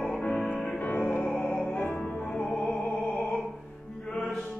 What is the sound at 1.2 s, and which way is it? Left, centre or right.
Music, centre.